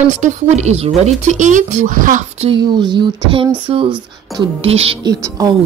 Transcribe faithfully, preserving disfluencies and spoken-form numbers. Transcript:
Once the food is ready to eat, you have to use utensils to dish it out.